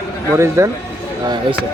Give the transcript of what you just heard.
মরিচ দেন। হ্যাঁ, হয়েছে।